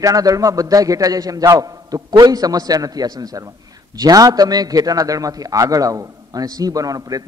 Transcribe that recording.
ઘેટાના દળમાં બધા ઘેટા જાય છે એમ જાઓ તો કોઈ સમસ્યા નથી આ સંસારમાં. જ્યાં તમે ઘેટાના દળમાંથી આગળ આવો અને સિંહ બનવાનો પ્રયત્ન.